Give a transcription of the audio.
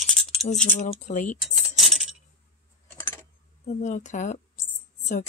Those little plates, the little cups. So